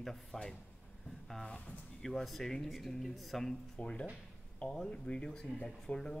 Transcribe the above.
The file you are saving in some folder, all videos in that folder.